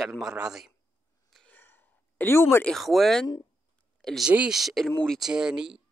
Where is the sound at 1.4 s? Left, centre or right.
Left.